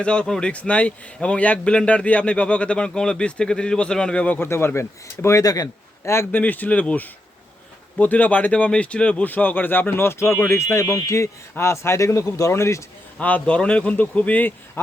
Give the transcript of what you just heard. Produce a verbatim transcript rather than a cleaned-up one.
যাওয়ার কোনো রিস্ক নাই এবং এক ব্লেন্ডার দিয়ে আপনি ব্যবহার করতে পারেন কোনো বিশ থেকে তিরিশ বছর মানে ব্যবহার করতে পারবেন। এবং এই দেখেন একদম স্টিলের বুশ, প্রতিটা বাড়িতে আপনি স্টিলের বুশ সহকারে, যে আপনি নষ্ট হওয়ার কোনো রিস্ক নাই। এবং কি সাইডে কিন্তু খুব ধরনের ধরনের কিন্তু খুবই।